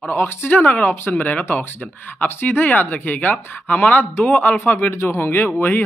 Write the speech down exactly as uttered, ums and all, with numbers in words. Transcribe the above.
और ऑक्सीजन अगर ऑप्शन में रहेगा तो ऑक्सीजन। आप सीधे याद रखिएगा, हमारा दो अल्फ़ाबेट जो होंगे वही।